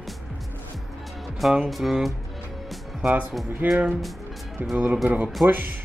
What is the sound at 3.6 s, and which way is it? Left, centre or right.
Speech, right.